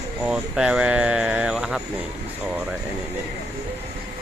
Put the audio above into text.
OTW Lahat nih sore ini nih.